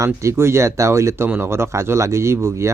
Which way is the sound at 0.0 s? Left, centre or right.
Right.